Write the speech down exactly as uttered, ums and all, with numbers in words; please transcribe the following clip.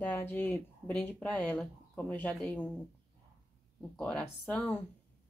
Dar de brinde pra ela. Como eu já dei um, um coração.